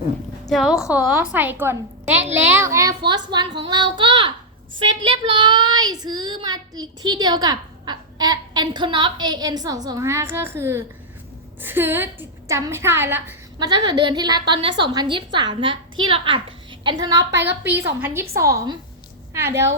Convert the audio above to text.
เดี๋ยวขอใส่ก่อน และแล้ว Air Force One ของเราก็เสร็จเรียบร้อย ซื้อมาที่เดียวกับ Antonov AN 225ก็คือ ซื้อจำไม่ได้ละมาตั้งแต่เดือนที่แล้วตอนนี้ 2023 นะ ที่เราอัด Antonov ไปก็ปี 2022 เดี๋ยว